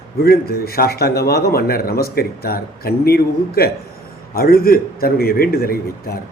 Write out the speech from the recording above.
விழுந்து சாஷ்டாங்கமாக மன்னர் நமஸ்கரித்தார். கண்ணீர் உகுக்க அழுது தன்னுடைய வேண்டுதலை வைத்தார்.